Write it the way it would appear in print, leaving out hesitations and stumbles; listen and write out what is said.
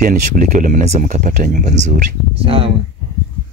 Pia nishughulike vile mnaweza mkapata nyumba nzuri. Sawa.